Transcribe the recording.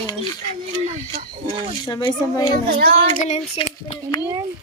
Sabay-sabay na. Gusto ko ganun cellphone. Ano yan?